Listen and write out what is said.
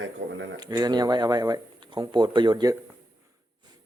กรอบอันนั้นอ่ะ เออเนี่ยเอาไว้เอาไว้เอาไว้ ของโปรดประโยชน์เยอะ